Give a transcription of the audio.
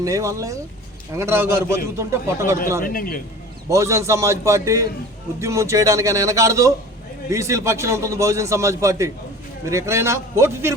ఏమనలేదు. వెంకటరావు గారు బతుకుతుంటే పొట్టగడుతున్నారు. బహుజన్ సమాజ్ పార్టీ ఉద్యమం చేయడానికి వెనకాడదు. బీసీల పక్షాన ఉంటుంది బహుజన్ సమాజ్ పార్టీ. మీరు ఎక్కడైనా కోర్టు తీర్పు.